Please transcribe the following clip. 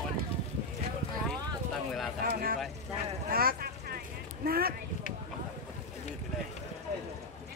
กดไปที่ผมตั้งเวลา3 วิไว้ นัก นัก ยืดไปเลย